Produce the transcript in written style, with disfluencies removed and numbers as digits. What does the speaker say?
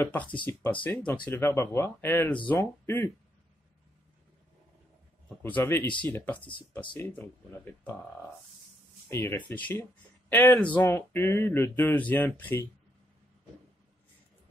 Participe passé, donc c'est le verbe avoir. Elles ont eu. Donc vous avez ici les participes passés, donc vous n'avez pas à y réfléchir. Elles ont eu le deuxième prix.